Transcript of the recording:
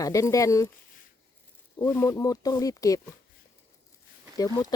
แดนๆ อุ้ยมดมดต้องรีบเก็บ เดี๋ยวมด